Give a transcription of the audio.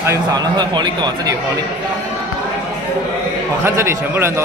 还有少人喝 Horlicks 的，这里有 Horlicks。我看这里全部人都。